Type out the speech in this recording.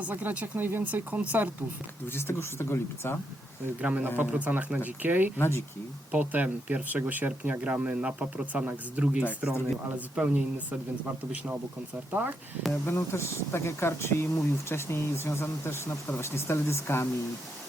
Zagrać jak najwięcej koncertów. 26 lipca. Gramy na Paprocanach na Dzikiej. Na Dziki. Potem 1 sierpnia gramy na Paprocanach z drugiej strony, ale zupełnie inny set, więc warto być na obu koncertach. Będą też, tak jak Archie mówił wcześniej, związane też na przykład właśnie z teledyskami.